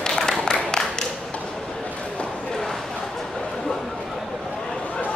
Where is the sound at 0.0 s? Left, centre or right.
Centre.